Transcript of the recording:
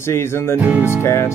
Season the newscast.